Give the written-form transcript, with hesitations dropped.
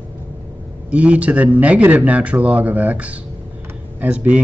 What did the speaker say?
e to the negative natural log of x as being